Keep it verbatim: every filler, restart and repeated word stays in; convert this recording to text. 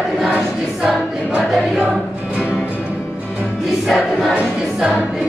Наш десантный батальон, десятый наш десантный.